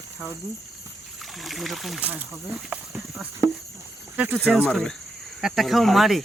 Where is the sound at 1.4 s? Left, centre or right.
Centre.